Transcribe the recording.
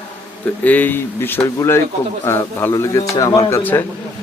তো এই বিষয়গুলাই খুব ভালো লেগেছে আমার কাছে।